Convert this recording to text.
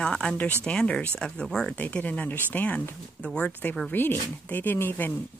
Not understanders of the word. They didn't understand the words they were reading. They didn't even